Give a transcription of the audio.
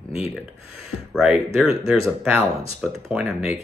needed, right? There's a balance, but the point I'm making